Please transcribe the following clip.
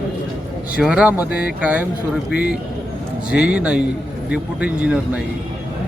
शहरामध्ये कायमस्वरूपी जेई नाही, डेप्युटी इंजिनियर नाही.